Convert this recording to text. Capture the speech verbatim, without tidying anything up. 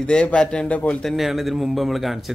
ഇതേ പാറ്റേണിന്റെ പോലെ തന്നെയാണ് ഇതിന് മുമ്പ് നമ്മൾ കാണിച്ചത്.